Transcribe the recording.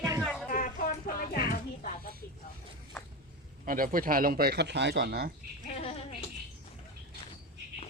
พรคนละอย่าง พี่ตาก็ปิดเอา เดี๋ยวผู้ชายลงไปคัดท้ายก่อนนะ